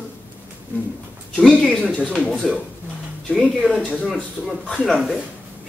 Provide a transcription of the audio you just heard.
정인격에서는 재성을 못 써요. 정인격에는 재성을 쓰면 큰일 나는데.